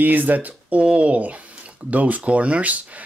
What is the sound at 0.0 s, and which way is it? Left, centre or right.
Speech, right.